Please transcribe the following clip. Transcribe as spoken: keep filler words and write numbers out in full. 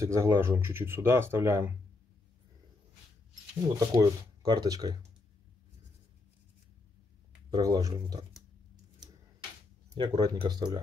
Заглаживаем чуть-чуть сюда, оставляем. И вот такой вот карточкой проглаживаем вот так. И аккуратненько вставляем.